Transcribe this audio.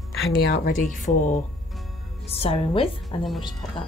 Hanging out ready for sewing with, and then we'll just pop that.